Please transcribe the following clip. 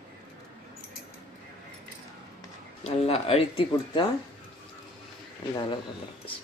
நல்லா அழுத்தி கொடுத்தா அந்த அளவுக்கு வந்துடும்.